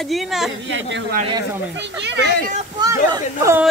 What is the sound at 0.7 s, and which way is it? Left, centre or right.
Speech, right.